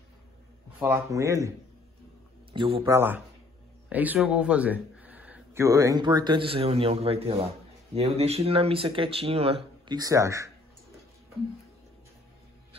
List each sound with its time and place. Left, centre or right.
0.7 s speech: centre
2.5 s speech: centre